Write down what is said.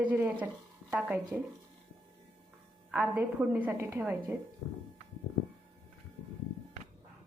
जिरे याच्यात टाकायचे, अर्धे फोडणीसाठी ठेवायचे.